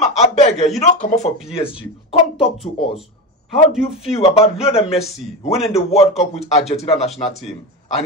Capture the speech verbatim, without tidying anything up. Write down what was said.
I beg you don't come up for P S G. Come talk to us. How do you feel about Lionel Messi winning the World Cup with Argentina national team? And